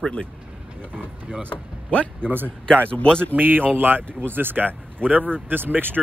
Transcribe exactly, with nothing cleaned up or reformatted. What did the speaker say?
Separately. Yo, yo no sé. What? Yo no sé. Guys, it wasn't me on live. It was this guy. Whatever this mixture.